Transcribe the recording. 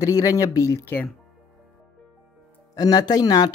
Hidriranja biljke. Na taj način.